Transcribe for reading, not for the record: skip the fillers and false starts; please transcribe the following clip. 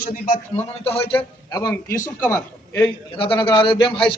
মনোনীত হয়েছে এবং ইউসুফ কামাল এই রাধানগর আরবিএম হাই।